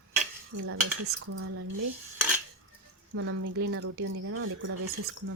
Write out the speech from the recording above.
ఇలా వేసేసుకోవాలండి. మనం మిగిలిన రోటీ ఉంది కదా, అది కూడా వేసేసుకున్నాం.